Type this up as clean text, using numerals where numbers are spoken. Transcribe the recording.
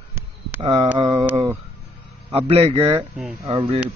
அப்ளேக்கு அப்படி.